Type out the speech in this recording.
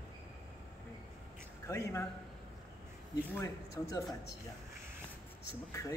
可以吗？你不会从这反击啊？什么可以？